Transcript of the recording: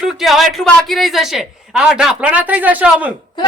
એટલું કહેવાય એટલું બાકી રહી જશે. આ ઢાપલા ના થઈ જશે અમે.